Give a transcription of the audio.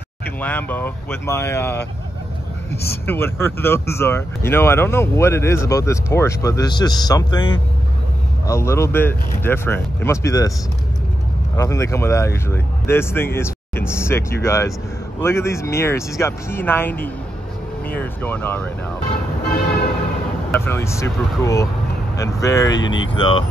fucking Lambo with my whatever those are. You know, I don't know what it is about this Porsche, but there's just something a little bit different. It must be this. I don't think they come with that usually. This thing is fucking sick, you guys. Look at these mirrors. He's got P90 mirrors going on right now. Definitely super cool and very unique though.